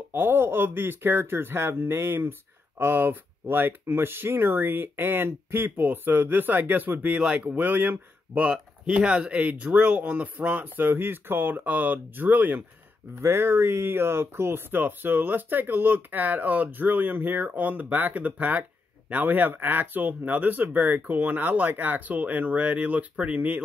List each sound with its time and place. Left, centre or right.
0.1 s speech: right
8.5 s speech: centre